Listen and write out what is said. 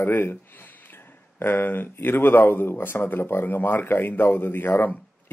20வது வசனத்துல பாருங்க, மார்க் 5வது அதிகாரம்.